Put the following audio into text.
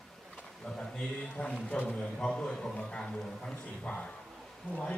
ลำดับนี้ท่านเจ้าเมืองพร้อมด้วยกรมการเมืองทั้งสี่ฝ่าย ถวาย